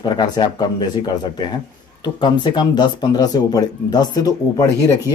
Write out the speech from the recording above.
प्रकार से आप कम बेसी कर सकते हैं। तो कम से कम 10-15 से ऊपर, 10 से तो ऊपर ही रखिए।